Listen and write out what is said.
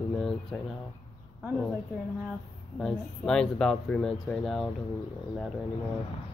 2 minutes right now. Mine was like 3.5 minutes. Mine's about 3 minutes right now. It doesn't really matter anymore.